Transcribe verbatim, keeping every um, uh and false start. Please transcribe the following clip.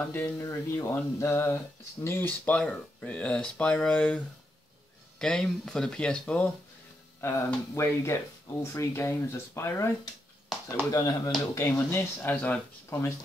I'm doing a review on the new Spyro, uh, Spyro game for the P S four, um, where you get all three games of Spyro. So we're gonna have a little game on this, as I've promised.